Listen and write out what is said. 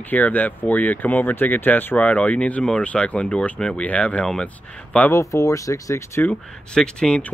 Care of that for you. Come over and take a test ride. All you need is a motorcycle endorsement. We have helmets. 504-662-1620.